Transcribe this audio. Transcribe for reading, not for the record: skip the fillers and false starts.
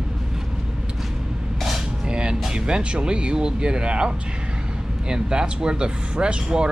And eventually you will get it out, and that's where the fresh water